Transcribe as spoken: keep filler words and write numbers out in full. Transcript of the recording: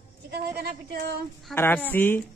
ᱪᱤᱠᱟ ᱦᱩᱭ ᱠᱟᱱᱟ ᱯᱤᱴᱷᱟᱹ? ᱟᱨ ᱟᱨᱥᱤ।